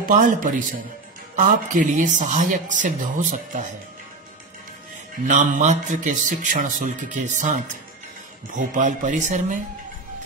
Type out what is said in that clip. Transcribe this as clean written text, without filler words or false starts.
भोपाल परिसर आपके लिए सहायक सिद्ध हो सकता है। नाम मात्र के शिक्षण शुल्क के साथ भोपाल परिसर में।